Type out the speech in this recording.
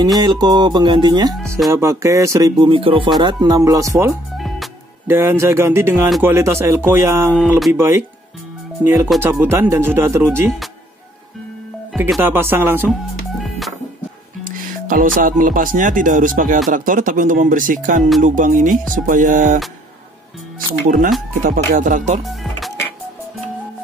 Ini elko penggantinya, saya pakai 1000 mikrofarad 16 volt. Dan saya ganti dengan kualitas elko yang lebih baik. Ini elko cabutan dan sudah teruji. Oke, kita pasang langsung. Kalau saat melepasnya tidak harus pakai atraktor, tapi untuk membersihkan lubang ini supaya sempurna kita pakai atraktor.